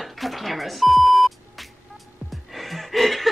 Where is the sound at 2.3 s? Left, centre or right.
Centre.